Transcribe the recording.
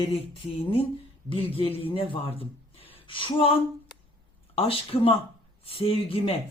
Gerektiğinin bilgeliğine vardım. Şu an aşkıma, sevgime,